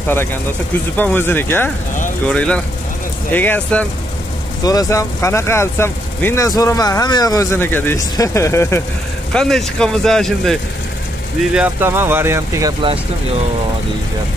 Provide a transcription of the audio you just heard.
Ekan do'stlar, kuzov ham o'ziniki, a? Ko'ringlar. Egasidan so'rasam, qanaqa desam, mendan so'rama, hamma yoq o'ziniki deyishdi. Qanday chiqqan bo'lsa shunday deyilyapti, man variantga gaplashdim, yo'q deyishyapti.